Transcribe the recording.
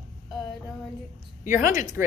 The hundreds. Your hundreds grid.